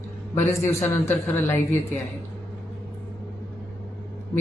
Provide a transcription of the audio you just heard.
बरेच दिवसानंतर खरं लाईव्ह येते आहे. मी.